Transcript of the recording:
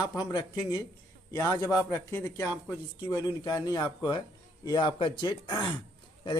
आप हम रखेंगे, यहाँ जब आप रखें तो क्या हमको जिसकी वैल्यू निकालनी है आपको है, ये आपका जेड।